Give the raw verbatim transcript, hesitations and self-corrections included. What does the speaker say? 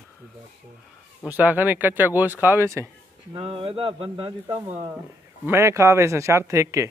मुस्ताक ने कच्चा गोश्त खावे से ना वेदा बंदा दी तमा मैं खावे से शर्त एक के।